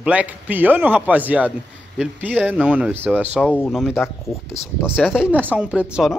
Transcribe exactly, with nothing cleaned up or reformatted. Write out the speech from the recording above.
Black Piano, rapaziada. Ele piano não, não, é só o nome da cor, pessoal. Tá certo? Aí não é só um preto só, não.